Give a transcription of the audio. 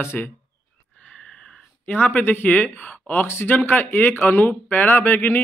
से। यहाँ पे देखिए, ऑक्सीजन का एक अणु पैराबैंगनी